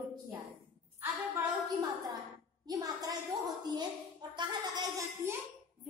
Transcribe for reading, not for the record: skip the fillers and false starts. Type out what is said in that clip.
किया है। अब ये बड़ों की मात्रा, ये मात्राएं दो होती है और कहाँ लगाई जाती है?